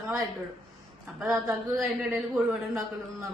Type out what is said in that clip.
ദിവസങ്ങളായിട്ടുള്ളൂ. അപ്പൊ താത്താക്ക് അതിന്റെ ഇടയിൽ കോഴിവട ഉണ്ടാക്കലൊന്നും.